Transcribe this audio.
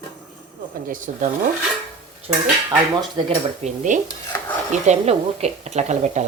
Open చేసి చూద్దాము. చూడండి, ఆల్మోస్ట్ దగ్గర పడిపోయింది. ఈ టైంలో ఊరికే అట్లా కలబెట్టాలి.